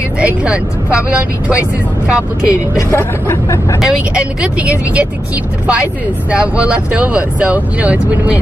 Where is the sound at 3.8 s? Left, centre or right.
Centre.